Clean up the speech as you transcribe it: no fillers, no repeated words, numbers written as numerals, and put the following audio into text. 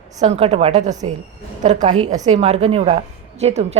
संकट वाटत असेल तर काही असे मार्ग निवडा जे तुमच्या.